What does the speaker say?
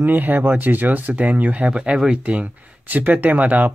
Only have a Jesus, then you have everything. 집회 때마다.